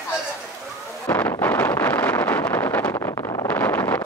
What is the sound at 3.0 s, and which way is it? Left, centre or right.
Vehicle, left.